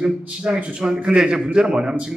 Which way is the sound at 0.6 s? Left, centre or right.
Right.